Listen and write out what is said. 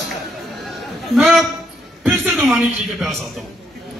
मैं फिर से दमानी जी के पास आता हूं।